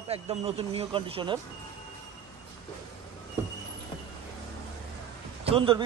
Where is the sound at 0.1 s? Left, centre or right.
Centre.